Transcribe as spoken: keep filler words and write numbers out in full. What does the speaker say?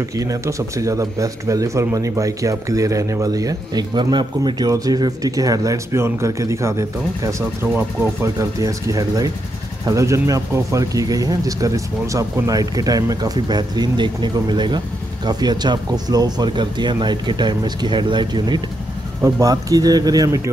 शौकीन है तो सबसे ज़्यादा best value for money bike ही आपके लिए रहने वाली है। एक बार मैं आपको meteor three fifty की हेडलाइट्स भी ऑन करके दिखा देता हूँ, कैसा थ्रो आपको ऑफर करती है इसकी हेडलाइट। हेलोजन में आपको ऑफर की गई है, जिसका रिस्पॉन्स आपको नाइट के टाइम में काफ़ी बेहतरीन देखने को मिलेगा। काफ़ी अच्छा आपको फ्लो ऑफर करती है नाइट के टाइम में इसकी हेडलाइट यूनिट। और बात की जाए अगर यहाँ मीटियोर।